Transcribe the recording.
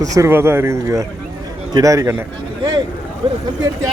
சுறுசுறுப்பாக தான் இருக்குதுங்க கிடாரி கண்ணு.